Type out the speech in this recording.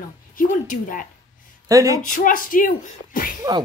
He wouldn't do that. I don't trust you. Oh.